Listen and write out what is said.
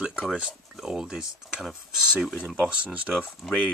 Slipcovers, all this kind of suit is embossed and stuff. Really,